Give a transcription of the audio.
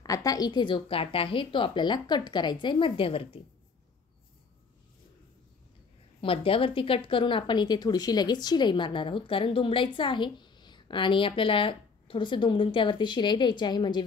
आता इथे जो काट आहे तो आपल्याला कट करायचा आहे मध्यावरती. मध्यावरती कट करून आपण इथे थोडीशी लगेच शिलाई मारणार आहोत, कारण दुमडायचं आहे आणि आपल्याला थोडंसं दुमडून त्यावरती शिलाई द्यायची आहे, म्हणजे.